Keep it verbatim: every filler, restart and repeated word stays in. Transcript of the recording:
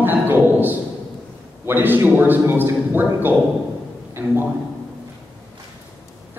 Have goals. What is your most important goal and why?